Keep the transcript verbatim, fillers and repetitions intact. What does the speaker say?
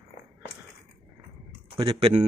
ก็จะเป็น